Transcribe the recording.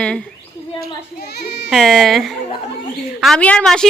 হ্যাঁ, আমি আর মাসি।